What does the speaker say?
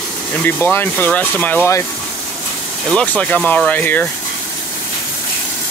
And be blind for the rest of my life. It looks like I'm all right here.